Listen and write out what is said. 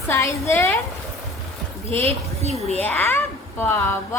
সাইজের ভেটকি উড়ে বাবা।